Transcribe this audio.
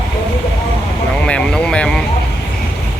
น้องแมมน้องแมม